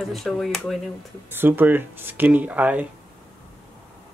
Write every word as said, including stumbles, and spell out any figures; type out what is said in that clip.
To show where you're going in to. Super skinny eye.